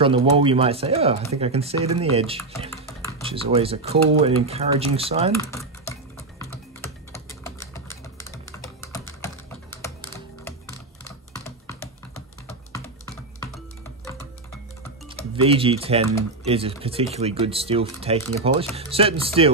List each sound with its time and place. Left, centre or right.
0.0 s speech: centre
2.7 s a sound: centre
3.2 s speech: centre
6.1 s typing: centre
15.4 s speech: centre